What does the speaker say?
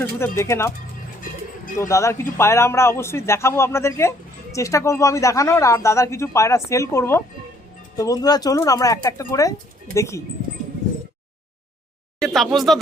সুদেব দেখে নাও। তো দাদার কিছু পায়রা আমরা অবশ্যই দেখাবো আপনাদেরকে, চেষ্টা করব আমি দেখানোর, আর দাদার কিছু পায়রা সেল করব। তো বন্ধুরা চলুন আমরা একটা একটা করে দেখি। তাপস দা।